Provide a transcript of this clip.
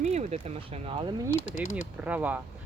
Вмію водити машину, але мені потрібні права.